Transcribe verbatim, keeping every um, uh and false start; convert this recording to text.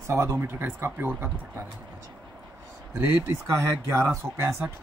सवा दो मीटर का इसका प्योर का दुपट्टा रहेगा जी। रेट इसका है ग्यारह सौ पैंसठ।